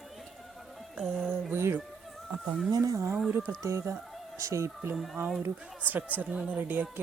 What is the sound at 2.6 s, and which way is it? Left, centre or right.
Speech, right.